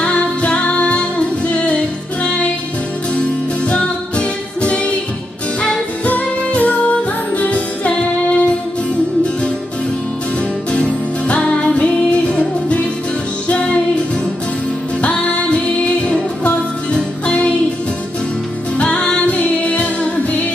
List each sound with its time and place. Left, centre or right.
0.0 s music: left
3.6 s music: left
6.0 s music: left
10.7 s music: left
15.0 s music: left
18.8 s music: left